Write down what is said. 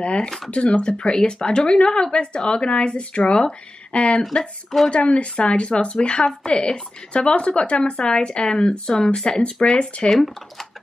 There. It doesn't look the prettiest, but I don't really know how best to organise this drawer. Let's go down this side as well. So we have this. So I've also got down my side some setting sprays too.